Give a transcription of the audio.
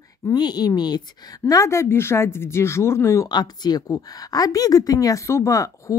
не иметь. Надо бежать в дежурную аптеку. А бегать-то не особо.